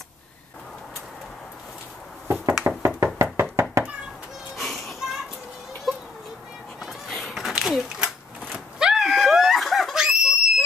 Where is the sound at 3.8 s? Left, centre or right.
Centre.